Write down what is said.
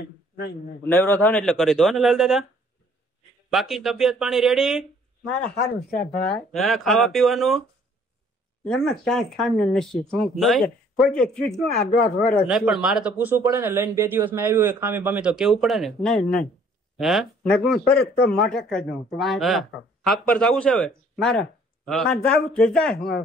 નહીં. નવરો થાવ ને એટલે કરી દો ને લાલ દાદા. બાકી તબિયત પાણી રેડી? મારે સારું છે ભાઈ. હે, ખાવા પીવાનું? એમાં કાંઈ ખામી નથી. હું નહીં? કોઈ કીધું આ 1.5 વર્ષ. નહીં, પણ મારે તો પૂછવું પડે ને, લઈને 2 દિવસમાં આવ્યું હોય ખામી બામી તો કેવું પડે ને. નહીં નહીં. હે? નકર હું તરત તો મોઢે કહી દઉં તો આ હાક પર જવું છે હવે? મારે જવું છે, જાય હું.